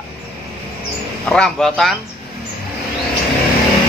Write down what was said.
Rambatan.